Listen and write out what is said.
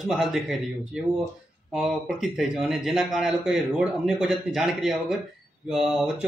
હાલ દેખાઈ રહ્યો છે એવું પ્રતીત થઈ છે અને જેના કારણે આ લોકોએ રોડ અમને કોઈ જાતની જાણ કર્યા વગર વચ્ચે.